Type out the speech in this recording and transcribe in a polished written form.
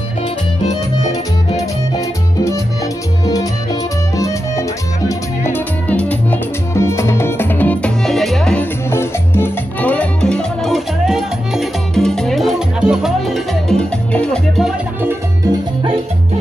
Ay, ay, ay. ¿No le gustó la gustadera? Bueno, asocóyense, que esto sí es para bailar. ¡Ay!